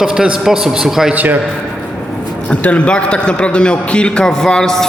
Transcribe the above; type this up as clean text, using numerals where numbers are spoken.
To w ten sposób, słuchajcie. Ten bak tak naprawdę miał kilka warstw.